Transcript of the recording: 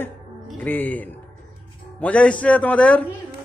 Green. মজা এসছে তোমাদের?